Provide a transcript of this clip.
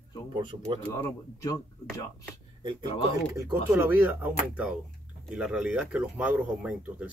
Son Por supuesto. A lot of junk jobs. El costo de la vida ha aumentado y la realidad es que los magros aumentos del